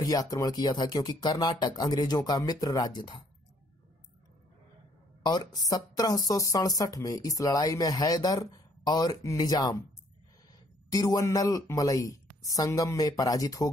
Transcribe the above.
ही आक्रमण किया था, क्योंकि कर्नाटक अंग्रेजों का मित्र राज्य था। और 1767 में इस लड़ाई में हैदर और निजाम तिरुवन्नमलई संगम में पराजित हो।